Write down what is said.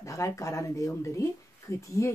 나갈까라는 내용들이 그 뒤에.